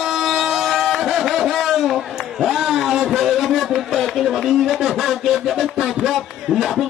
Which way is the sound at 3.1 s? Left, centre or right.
Centre.